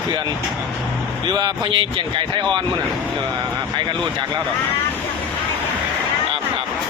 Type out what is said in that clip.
เขื่อน หรือว่าพ่อใหญ่เกรียงไกรไทยอ่อนมันน่ะใครก็รู้จักแล้วดอก ครับครับ